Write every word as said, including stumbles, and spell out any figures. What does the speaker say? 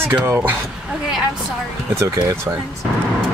Let's go. Okay, I'm sorry. It's okay, it's fine. I'm sorry.